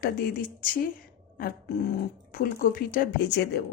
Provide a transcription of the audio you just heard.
দিয়ে দিচ্ছি আর ফুলকপিটা ভেজে দেব।